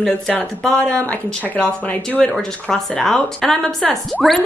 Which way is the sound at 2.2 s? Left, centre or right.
Centre.